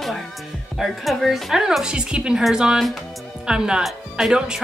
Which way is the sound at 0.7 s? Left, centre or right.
Centre.